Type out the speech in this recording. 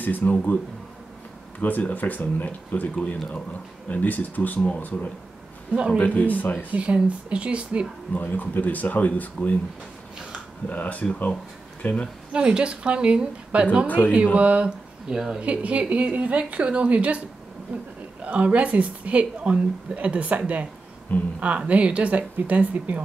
Is no good because it affects the neck because it go in and out. And this is too small also, right? Compared Not really. To his size. He can actually sleep. No, I mean compared to his size, how it is going? I ask you how? Can? No, he just climb in, but normally he will. Yeah, he's very cute, no, he just rest his head on at the side there. Then he just like pretend sleeping.